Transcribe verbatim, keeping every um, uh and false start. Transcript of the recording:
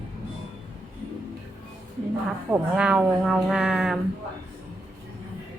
นี่นะคะผมเงาเงางาม